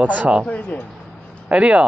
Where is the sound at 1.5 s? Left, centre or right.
Right.